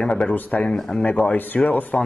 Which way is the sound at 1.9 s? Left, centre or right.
Centre.